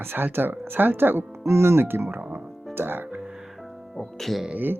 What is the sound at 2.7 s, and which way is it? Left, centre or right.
Speech, right.